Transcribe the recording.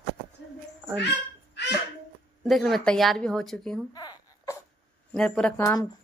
और देख लो मैं तैयार भी हो चुकी हूँ, मेरा पूरा काम।